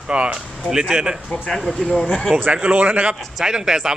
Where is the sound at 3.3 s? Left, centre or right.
Centre.